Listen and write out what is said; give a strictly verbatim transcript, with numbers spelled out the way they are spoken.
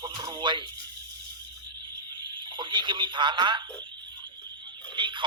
คนรวย คนที่มีฐานะ ที่เขา